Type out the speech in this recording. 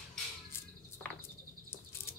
(no speech)